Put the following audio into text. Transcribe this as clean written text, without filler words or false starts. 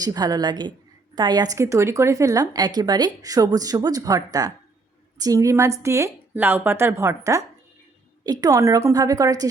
ভালো লাগে। তাই আজকে তৈরি করে ফেললাম একেবারে সবুজ সবুজ ভর্তা, চিংড়ি মাছ দিয়ে লাউ পাতার ভর্তা। একটু অন্যরকমভাবে করার চেষ্টা।